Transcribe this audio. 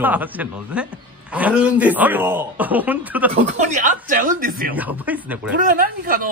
走ってんのね。あるんですよ。本当だ。ここにあっちゃうんですよ。やばいっすね、これ。これは何かの。